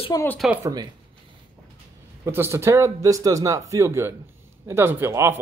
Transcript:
This one was tough for me. With the Statera, this does not feel good. It doesn't feel awful.